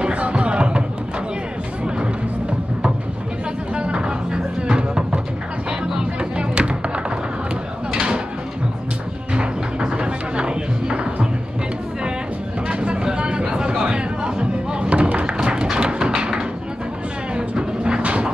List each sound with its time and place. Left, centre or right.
0.0 s music: right
3.7 s music: right
6.3 s music: right
7.9 s drawer open or close: right
9.3 s music: right
12.6 s a sound: right
14.9 s thump: right
15.2 s music: right
16.2 s a sound: right
17.4 s music: right